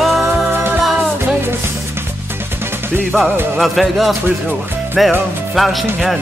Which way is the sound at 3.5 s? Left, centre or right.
Centre.